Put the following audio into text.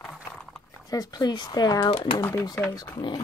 It says please stay out, and then Boo says come in.